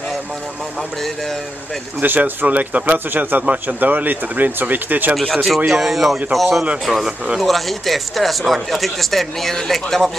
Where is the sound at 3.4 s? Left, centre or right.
Right.